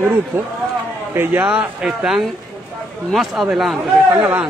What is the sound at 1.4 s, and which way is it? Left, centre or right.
Speech, centre.